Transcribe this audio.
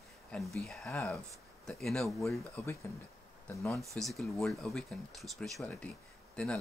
and we have the inner world awakened, the non-physical world awakened through spirituality, then our